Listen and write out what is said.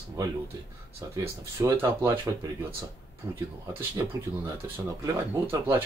Валюты. Соответственно, все это оплачивать придется Путину. А точнее, Путину на это все наплевать. Будут оплачивать.